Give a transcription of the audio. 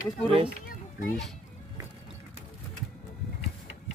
Wis burung. Wis.